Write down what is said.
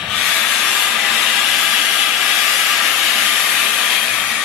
(no speech)